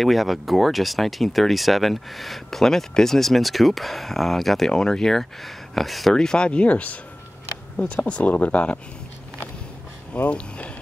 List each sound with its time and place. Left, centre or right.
0.0 s speech: centre
6.1 s speech: centre
10.1 s speech: left